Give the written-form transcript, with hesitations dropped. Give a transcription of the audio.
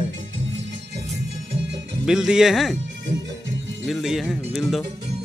Bill दिए हैं? Bill दिए हैं, बिल दो।